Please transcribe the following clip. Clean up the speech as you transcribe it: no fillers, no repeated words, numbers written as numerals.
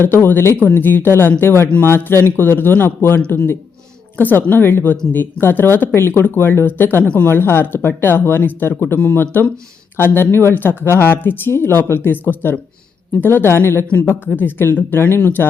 వదిలే కొన్ని జీవితాలు అంతే, వాటిని మార్చడానికి కుదరదు అని అప్పు అంటుంది. ఇంకా స్వప్న వెళ్ళిపోతుంది. ఇంకా తర్వాత పెళ్లి కొడుకు వాళ్ళు వస్తే కనకం వాళ్ళు హారతి పట్టి ఆహ్వానిస్తారు. కుటుంబం మొత్తం అందరినీ వాళ్ళు చక్కగా హారతిచ్చి లోపలికి తీసుకొస్తారు. ఇంతలో దాని లక్ష్మిని పక్కకు తీసుకెళ్ళిన రుద్రాణి, నువ్వు చాలా